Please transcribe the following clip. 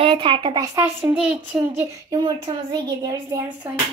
Evet arkadaşlar, şimdi üçüncü yumurtamıza geliyoruz. Yani son.